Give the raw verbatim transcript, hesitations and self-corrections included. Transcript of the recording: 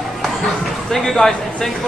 Thank you guys, and thanks for.